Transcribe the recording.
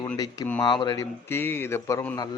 உருண்டைக்கு மாவு ரெடி முக்கி இது அப்புறம் நல்லா.